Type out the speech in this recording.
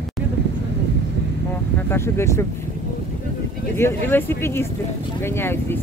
О, Наташа говорит, что велосипедисты гоняют здесь.